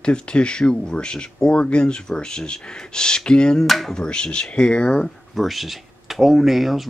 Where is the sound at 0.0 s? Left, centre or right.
Centre.